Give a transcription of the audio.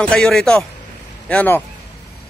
Kayo rito. Yan o.